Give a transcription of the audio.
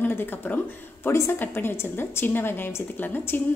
வதங்கினதுக்கப்புறம் பொடிசாக கட் பண்ணி வச்சுருந்த சின்ன வெங்காயம் சேர்த்துக்கலாங்க.